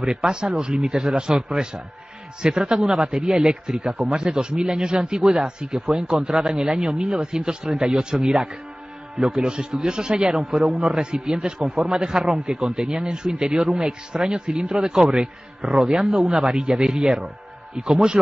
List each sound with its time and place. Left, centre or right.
0.0 s a man's voice: centre